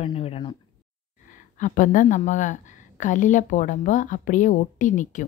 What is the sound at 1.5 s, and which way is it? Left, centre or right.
A woman's voice, left.